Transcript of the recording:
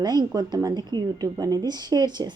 ఇంకొంతమందికి యూట్యూబ్ అనేది షేర్ చేస్తుంది.